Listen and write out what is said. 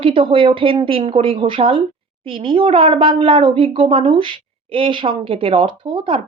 চকিত হয়ে ওঠেন তিনকড়ি ঘোষাল। তিনিও রাঢ় বাংলার অভিজ্ঞ মানুষ। এ সংকেতের অর্থ তার।